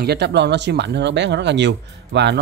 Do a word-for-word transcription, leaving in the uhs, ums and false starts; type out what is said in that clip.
Dao tráp lon nó sẽ mạnh hơn, nó bén hơn rất là nhiều và nó.